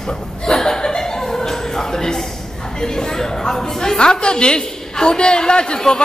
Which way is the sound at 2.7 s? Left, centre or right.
Left.